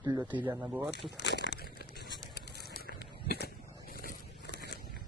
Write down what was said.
Лёд Ильяна была тут.